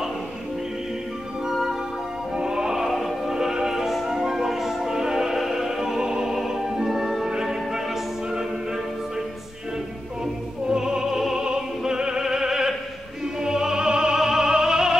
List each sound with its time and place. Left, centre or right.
1.5 s music: centre
2.3 s music: centre
2.9 s music: centre
3.3 s music: centre
10.7 s music: centre
11.4 s opera: centre
13.4 s music: centre